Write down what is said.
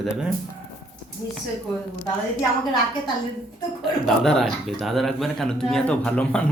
দেবে। নিশ্চয়ই করে দেবো, দাদা যদি আমাকে রাখে তাহলে তো করবো। দাদা রাখবে, দাদা রাখবে না কেন? তুমি এত ভালো মানুষ।